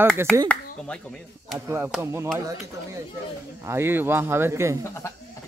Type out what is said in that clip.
Claro que sí. Como hay comida. Ah, claro, ¿cómo no hay? Ahí va, a ver qué.